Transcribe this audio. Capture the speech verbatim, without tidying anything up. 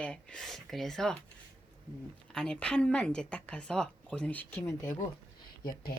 그래서 음, 안에 판만 이제 닦아서 고정시키면 되고 옆에.